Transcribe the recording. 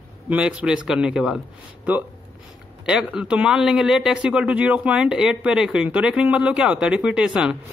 में एक्सप्रेस करने के बाद। तो मान लेंगे let x equal to 0.8 पे रेकरिंग। तो रेकरिंग मतलब क्या होता है, रिपीटेशन।